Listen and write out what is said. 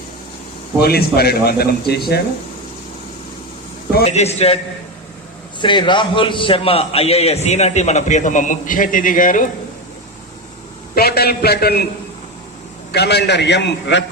Police parade వందనం చేశారు. Magistrate Shri Rahul Sharma IAS ఈనాటి మన ప్రియతమ ముఖ్య అతిథి గారు. Total platoon commander M.